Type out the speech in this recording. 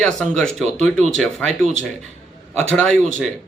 સંઘર્ષ થયો, તૂટ્યું છે, ફાટ્યું છે, અથડાયું છે.